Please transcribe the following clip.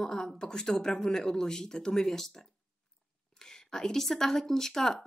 A pak už to opravdu neodložíte, to mi věřte. A i když se tahle knížka